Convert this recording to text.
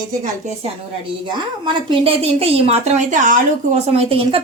అయితే కలిపేసాను రెడీగా. మన పిండి అయితే ఇంకా ఈ మాత్రం అయితే ఆలు కోసం అయితే ఇంకా.